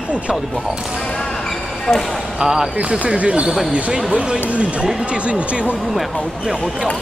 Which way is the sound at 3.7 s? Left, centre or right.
Centre.